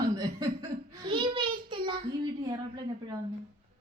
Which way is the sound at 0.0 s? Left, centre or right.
Centre.